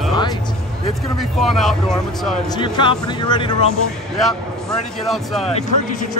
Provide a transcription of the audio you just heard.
Right. It's going to be fun outdoor. I'm excited. So you're confident you're ready to rumble? Yeah, I'm ready to get outside. And Kurt, did you